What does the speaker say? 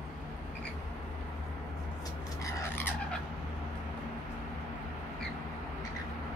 (no speech)